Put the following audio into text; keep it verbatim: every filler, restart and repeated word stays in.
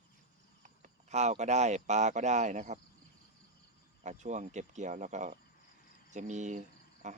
ข้าวก็ได้ปลาก็ได้นะครับ ช่วงเก็บเกี่ยวแล้วก็ จะมีอา